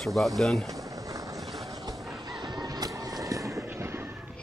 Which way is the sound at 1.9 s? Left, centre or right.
Centre.